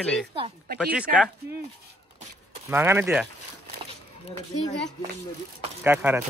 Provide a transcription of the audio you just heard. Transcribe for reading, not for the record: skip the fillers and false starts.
25 का? महंगा नहीं दिया? ठीक है। क्या खा रहा है?